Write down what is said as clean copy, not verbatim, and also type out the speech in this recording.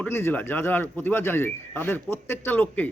জেলা যারা যারা প্রতিবাদ জানিয়েছে তাদের প্রত্যেকটা লোককেই।